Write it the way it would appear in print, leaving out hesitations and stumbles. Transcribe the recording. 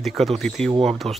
दिक्कत होती थी वो अब दोस्तों।